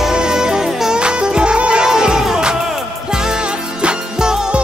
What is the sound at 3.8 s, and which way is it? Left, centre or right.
Music, centre.